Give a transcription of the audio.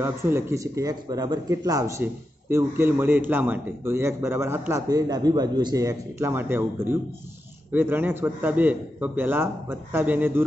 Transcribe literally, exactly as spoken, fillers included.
જવાબ શું લખીએ છીએ કે એક્સ બરાબર કેટલા આવશે, તો એ ઉકેલ મળે એટલા માટે. તો એક્સ બરાબર આટલા, તો એ ડાબી બાજુ હશે એક્સ, એટલા માટે આવું કર્યું. હવે ત્રણ એક્સ વત્તા બે, તો પહેલાં વત્તા બેને દૂર.